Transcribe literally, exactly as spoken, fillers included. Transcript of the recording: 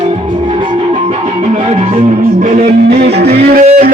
నా చింతలన్నీ తీరే.